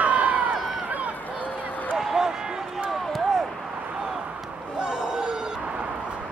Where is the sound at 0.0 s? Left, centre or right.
Right.